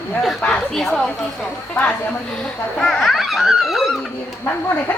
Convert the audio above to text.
เออป้า ตี 2 ตี 2 ป้าเสียมากินกาแฟ อุ้ยดีดีมันบ่ได้.